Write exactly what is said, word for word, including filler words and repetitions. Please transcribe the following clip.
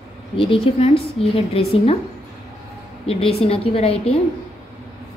ये देखिए फ्रेंड्स, ये है ड्रेसिना, ये ड्रेसिना की वैरायटी है।